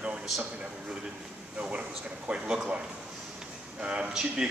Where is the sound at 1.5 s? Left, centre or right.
Right.